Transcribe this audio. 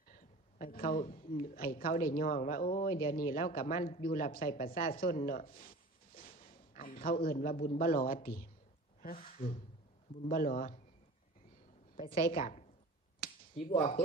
ให้เขาได้ย้องว่า โอ้ย เดี๋ยวนี้ลาวก็มาอยู่รับใช้ประชาชนเนาะ อันเขาเอิ้นว่าบุญบ่หลอติ ฮะ บุญบ่หลอ ไปไสกะ สิบอก